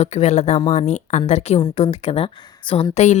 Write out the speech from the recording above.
వెళదామా అని అందరికీ ఉంటుంది కదా. సొంత ఇల్లు.